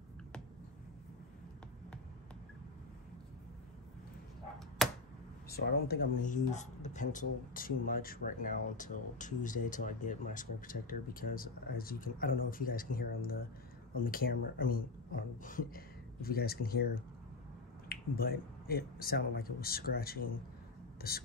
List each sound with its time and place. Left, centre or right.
4.8 s tick-tock: centre
5.5 s speech: left